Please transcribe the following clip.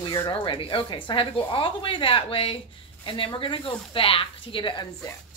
Weird already. Okay, so I had to go all the way that way, and then we're gonna go back to get it unzipped.